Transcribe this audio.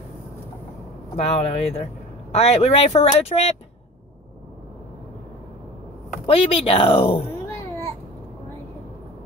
I don't know either. All right, we ready for a road trip? What do you mean no?